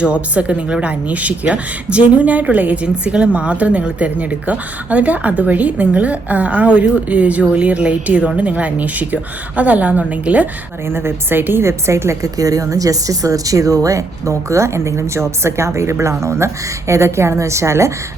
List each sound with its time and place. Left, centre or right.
0.0 s speech: centre
10.8 s a woman's voice: right